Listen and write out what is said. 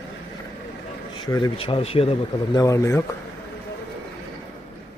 Şöyle bir çarşıya da bakalım ne var ne yok.